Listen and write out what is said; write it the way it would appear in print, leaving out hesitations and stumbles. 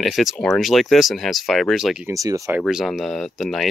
If it's orange like this and has fibers, like you can see the fibers on the knife.